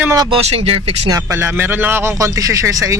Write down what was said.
Yung mga bossing Gerflix nga pala, meron lang akong konti share sa inyo.